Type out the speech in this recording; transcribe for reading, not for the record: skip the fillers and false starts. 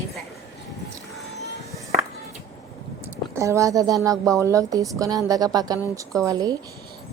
తర్వాత దాన్ని ఒక బౌల్లోకి తీసుకొని అందాక పక్కన ఉంచుకోవాలి.